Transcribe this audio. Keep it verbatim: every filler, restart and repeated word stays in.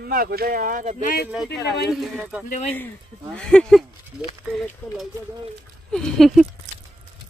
अम्मा खुद यहाँ का दो तीन लड़के ना। ले वही। हाँ, देखते देखते लड़के।